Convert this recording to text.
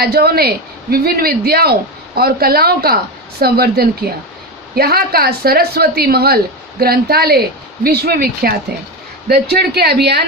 राजाओं ने विभिन्न विद्याओं और कलाओं का संवर्धन किया। यहाँ का सरस्वती महल ग्रंथालय विश्वविख्यात है। दक्षिण के अभियान।